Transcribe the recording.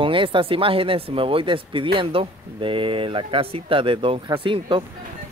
Con estas imágenes me voy despidiendo de la casita de don Jacinto.